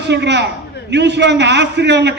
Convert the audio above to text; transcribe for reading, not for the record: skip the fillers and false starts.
சொல்றா? நியூசிலாந்து ஆஸ்திரேலியால.